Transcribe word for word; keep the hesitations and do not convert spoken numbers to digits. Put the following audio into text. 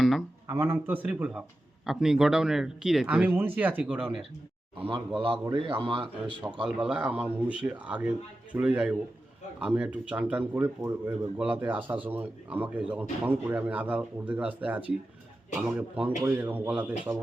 নাম? আমার নাম তশরিফুল হক। আপনি গোডাউনের কি দায়িত্বে? আমি মুন্সি আছি গোডাউনের। আমার গলা করে আমার সকালবেলায় আমার মুন্সি আগে চলে যায় ও, আমি একটু চান টান করে পরে- গলাতে আসার সময় আমাকে যখন ফোন করে, আমি আধা অর্ধেক রাস্তায় আছি, আমাকে ফোন করে এরকম গলাতে সব।